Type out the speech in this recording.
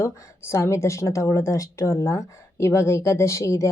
ಸ್ವಾಮಿ ದರ್ಶನ ತಗೊಳ್ಳೋದು ಅಷ್ಟು ಅಲ್ಲ, ಇವಾಗ ಏಕಾದಶಿ ಇದೆ.